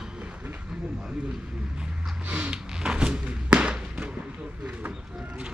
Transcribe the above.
한번 많이.